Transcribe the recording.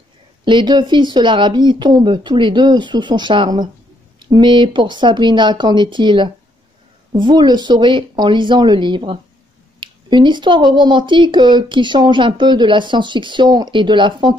Les deux fils Larabee tombent tous les deux sous son charme. Mais pour Sabrina, qu'en est-il? Vous le saurez en lisant le livre. Une histoire romantique qui change un peu de la science-fiction et de la fantasy.